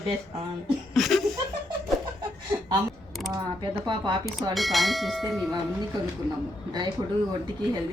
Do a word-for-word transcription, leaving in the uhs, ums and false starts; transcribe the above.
మా పెద్ద పాప ఆఫీస్ వాళ్ళు కాయిన్స్ ఇస్తే మేము అన్నీ కొనుక్కున్నాము. డ్రై ఫ్రూట్ ఒంటికి హెల్దీ.